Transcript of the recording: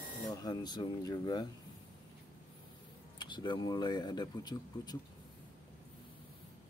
Lohansung juga sudah mulai ada pucuk-pucuk.